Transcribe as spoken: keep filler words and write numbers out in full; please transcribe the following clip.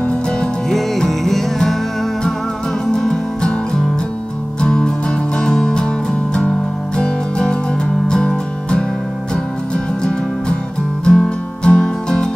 Yeah.